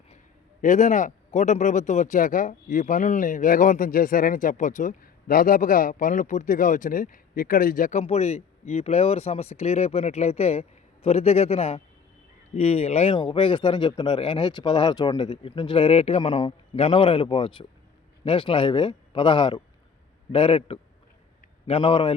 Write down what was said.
ఏదైనా కూటమి ప్రభుత్వం వచ్చాక ఈ పనుల్ని వేగవంతం చేశారని చెప్పొచ్చు. దాదాపుగా పనులు పూర్తిగా వచ్చినాయి. ఇక్కడ ఈ జక్కంపూడి ఈ ఫ్లైఓవర్ సమస్య క్లియర్ అయిపోయినట్లయితే త్వరితగతిన ఈ లైన్ ఉపయోగిస్తారని చెప్తున్నారు. NH 16 చూడండి, ఇది ఇటు నుంచి డైరెక్ట్గా మనం గన్నవరం వెళ్ళిపోవచ్చు. National highway 16 direct Gannavaram.